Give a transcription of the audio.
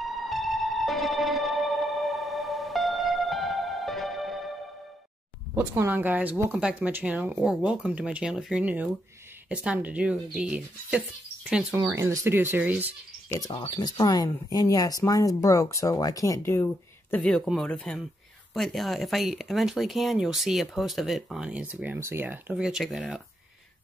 What's going on, guys? Welcome back to my channel, or welcome to my channel if you're new. It's time to do the fifth Transformer in the Studio Series. It's Optimus Prime. And yes, mine is broke, so I can't do the vehicle mode of him. But if I eventually can, you'll see a post of it on Instagram. So yeah, don't forget to check that out.